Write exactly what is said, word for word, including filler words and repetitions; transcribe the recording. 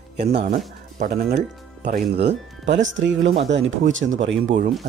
എന്നാണ് പഠനങ്ങൾ പറയുന്നത്. പല സ്ത്രീകളും അത് അനുഭവിച്ചെന്ന് പറയുമ്പോഴും.